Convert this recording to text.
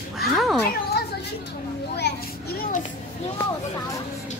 Wow. 还有我说去同路哎，因为我烧。